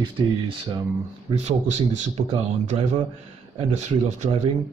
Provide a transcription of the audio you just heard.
Is refocusing the supercar on driver and the thrill of driving.